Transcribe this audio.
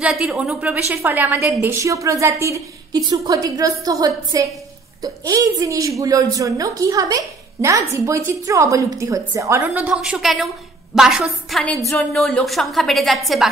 প্রজাতির অনুপ্রবেশের ফলে আমাদের দেশীয় প্রজাতির কিছু ক্ষতিগ্রস্ত হচ্ছে। তো এই জিনিসগুলোর জন্য কি হবে না, জীববৈচিত্র্য অবলুপ্তি হচ্ছে। অরণ্য ধ্বংস কেন? বাসস্থানের জন্য লোক সংখ্যা বেড়ে যাচ্ছে।